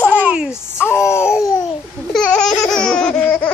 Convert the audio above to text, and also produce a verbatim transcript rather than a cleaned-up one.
Please.